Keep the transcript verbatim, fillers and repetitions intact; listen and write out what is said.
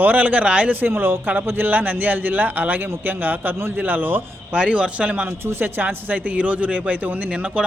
ఓవరాల్గా రాయలసీమలో కడప జిల్లా, నంద్యాల జిల్లా, అలాగే ముఖ్యంగా కర్నూలు జిల్లాలో భారీ వర్షాలు మనం చూసే ఛాన్సెస్ అయితే ఈ రోజు రేపు అయితే ఉంది. నిన్న కూడా.